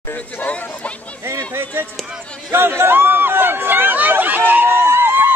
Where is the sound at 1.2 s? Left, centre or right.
Right.